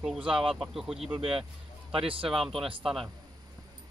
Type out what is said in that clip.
Sklouzávat, pak to chodí blbě. Tady se vám to nestane.